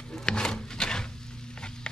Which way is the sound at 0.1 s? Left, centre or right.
Left.